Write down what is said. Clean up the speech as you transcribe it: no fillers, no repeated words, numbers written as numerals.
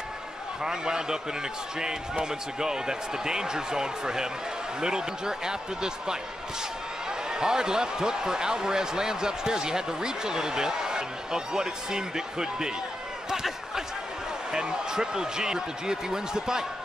Khan wound up in an exchange moments ago. That's the danger zone for him. Little danger after this fight. Hard left hook for Alvarez lands upstairs. He had to reach a little bit. Of what it seemed it could be. And Triple G. Triple G if he wins the fight.